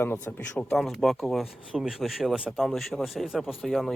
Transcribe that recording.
Це пішов там з бакова суміш лишилася, там лишилася, і це постійно.